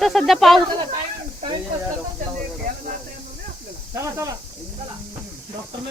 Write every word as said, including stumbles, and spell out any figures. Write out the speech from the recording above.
तर सध्या पाऊस. चला चला. डॉक्टर.